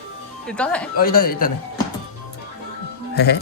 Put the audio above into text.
일단 해. 일단 해. 헤헤.